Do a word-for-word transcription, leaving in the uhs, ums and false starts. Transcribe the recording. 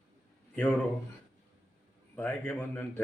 ಇವರು ಬಾಯಿಗೆ ಬಂದಂತೆ.